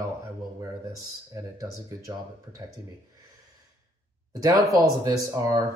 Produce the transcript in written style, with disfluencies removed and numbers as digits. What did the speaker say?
I will wear this, and it does a good job at protecting me. The downfalls of this are